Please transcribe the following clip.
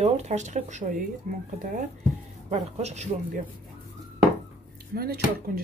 Торт ҳарчи қадар кушоӣ, ҳамон қадар варақош хушрӯ биёд. Мо ина чоркунҷа.